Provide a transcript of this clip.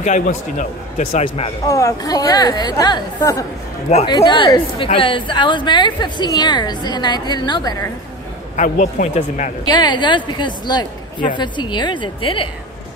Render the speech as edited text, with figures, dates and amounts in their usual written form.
Guy wants to know, does size matter? Oh, of course. Yeah, it does. Why? It does, because I was married 15 years and I didn't know better. At what point does it matter? Yeah, it does, because look, for 15 years it didn't.